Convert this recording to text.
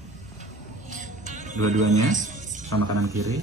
Dua-duanya sama kanan kiri.